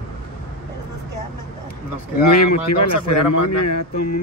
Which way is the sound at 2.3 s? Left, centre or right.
Left.